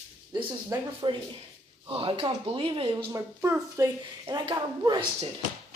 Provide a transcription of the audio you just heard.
This is Nightmare Freddy. Oh, I can't believe it. It was my birthday and I got arrested.